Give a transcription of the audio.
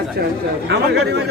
আমার গাড়ি।